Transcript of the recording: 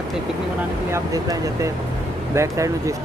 Picnic मनाने के लिए आप देख रहे हैं जैसे बैक साइड में जो।